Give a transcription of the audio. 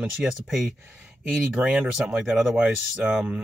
And she has to pay 80 grand or something like that. Otherwise,